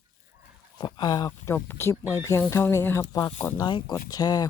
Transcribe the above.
จบคลิปไว้เพียงเท่านี้ครับ ฝากกดไลค์กดแชร์